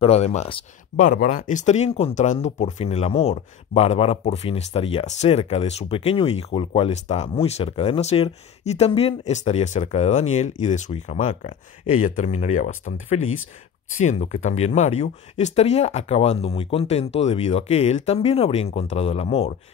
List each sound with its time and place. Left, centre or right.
0.0 s speech: left